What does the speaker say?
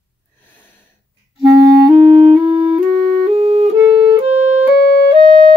(no speech)